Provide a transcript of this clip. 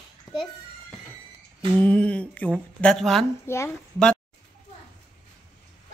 This? That one? Yeah. But.